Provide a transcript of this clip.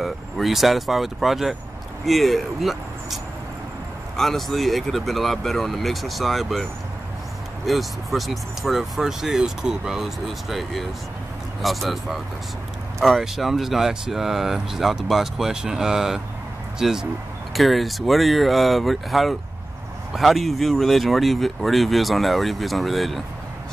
Were you satisfied with the project? Yeah. Not, honestly, it could have been a lot better on the mixing side, but it was for the first shit. It was cool, bro. It was straight. Yes, I was satisfied with that shit. All right, so I'm just gonna ask you just out the box question. Just curious, what are your how do you view religion? What are your views on that? What are your views on religion?